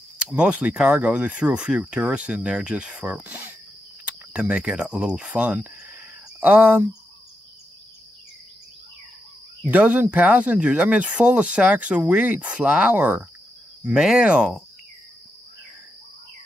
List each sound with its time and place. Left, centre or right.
0.2 s speech: centre
9.7 s speech: centre